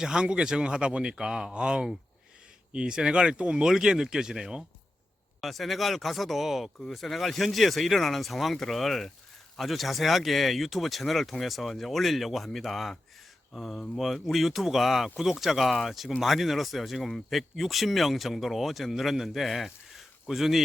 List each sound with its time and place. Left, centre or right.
0.0 s speech: centre
5.4 s speech: centre